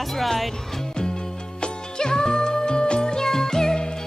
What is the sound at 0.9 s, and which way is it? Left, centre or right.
Music, left.